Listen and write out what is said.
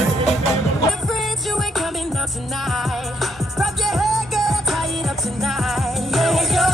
Friends, you ain't coming out tonight. Wrap your hair, girl, tie it up tonight. Yeah.